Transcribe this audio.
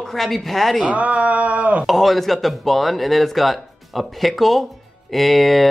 Krabby Patty. Oh. Oh, and it's got the bun, and then it's got a pickle, and